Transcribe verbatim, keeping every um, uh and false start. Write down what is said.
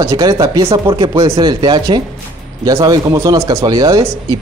A checar esta pieza porque puede ser el T H. Ya saben cómo son las casualidades y